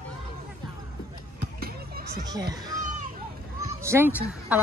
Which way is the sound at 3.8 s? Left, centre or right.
Centre.